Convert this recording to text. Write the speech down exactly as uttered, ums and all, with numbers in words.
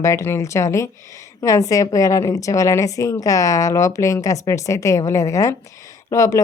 బయట నిల్చోవాలి. ఇంకా అంతసేపు ఎలా నిల్చోవాలనేసి ఇంకా లోపల ఇంకా స్పెట్స్ అయితే ఇవ్వలేదు కదా లోపల.